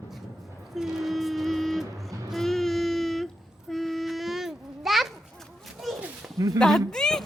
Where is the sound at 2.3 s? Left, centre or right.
Centre.